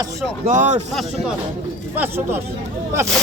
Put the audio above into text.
10 510 510 500।